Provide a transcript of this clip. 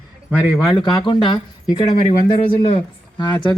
మరి వాళ్ళు కాకుండా ఇక్కడ మరి 100 రోజుల్లో చదువు.